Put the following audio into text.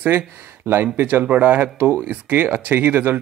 से लाइन पे चल पड़ा है, तो इसके अच्छे ही रिजल्ट।